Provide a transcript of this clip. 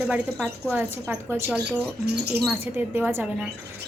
বাড়িতে পাতকুয়া আছে, পাতকুয়ার জল তো এই মাছেতে দেওয়া যাবে না।